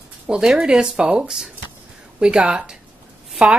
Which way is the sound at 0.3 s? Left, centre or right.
Centre.